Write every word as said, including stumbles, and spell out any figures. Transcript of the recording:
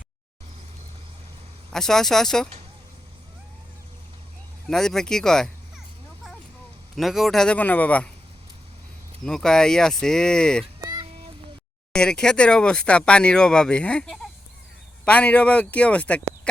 আসো আসো আসো। নাজিফা কি কয়? নৌকা উঠা যাবো না বাবা, নৌকা ই আছে। এর ক্ষেতের অবস্থা পানির অভাবে, হ্যাঁ, পানির অভাবে কি অবস্থা।